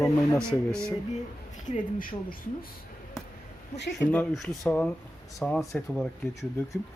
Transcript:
Kullanmayı nasıl Hani, seviyesi? Bir fikir edinmiş olursunuz. Bu şekilde. Şunlar üçlü sağan set olarak geçiyor döküm.